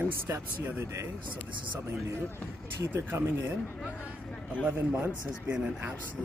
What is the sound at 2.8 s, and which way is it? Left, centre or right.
Speech, right.